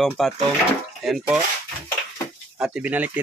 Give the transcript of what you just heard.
Patong. Ayan po. At ibinalik din.